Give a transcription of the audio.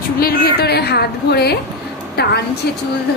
চুলের ভেতরে হাত ভরে টানছে চুল।